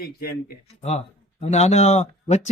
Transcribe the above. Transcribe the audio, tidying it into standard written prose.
છે એમ કે. હા, અને આના વચ્ચે.